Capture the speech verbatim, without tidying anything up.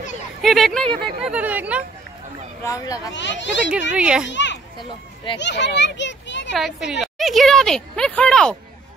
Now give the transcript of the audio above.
ये देखना, ये देखना, इधर देखना, राउंड लगा। कितने गिर रही है। चलो ट्रैक पर ट्रैक पे नहीं गिरा दे, मैं खड़ा हो।